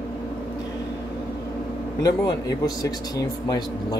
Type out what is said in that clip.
Remember on April 16th, my